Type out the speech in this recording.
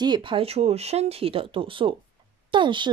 及排除身体的毒素。但是。